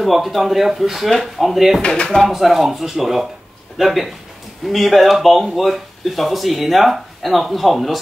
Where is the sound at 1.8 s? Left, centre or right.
Left.